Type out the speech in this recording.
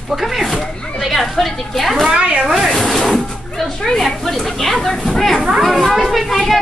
Well, come here. They gotta put it together. Mariah, look. So sure you have to put it together. Yeah, right. Mommy's putting together.